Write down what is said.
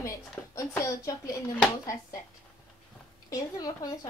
Minutes until the chocolate in the mold has set. Move them up on the